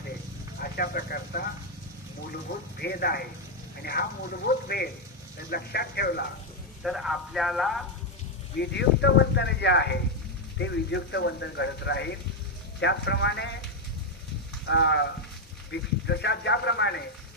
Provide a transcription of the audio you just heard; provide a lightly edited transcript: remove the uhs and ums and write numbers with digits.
अशा प्रकारचा मूलभूत भेद आहे. आणि हा मूलभूत भेद जर लक्षात ठेवला तर आपल्याला विधियुक्त वंदन जे आहे ते विधियुक्त वंदन घडत राहील. त्याचप्रमाणे जशा ज्याप्रमाणे.